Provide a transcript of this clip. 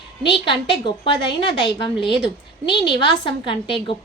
నీకంటే గొప్పదైన దైవం లేదు. నీ నివాసం కంటే గొప్ప.